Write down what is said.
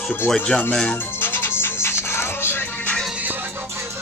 It's your boy Jumpman.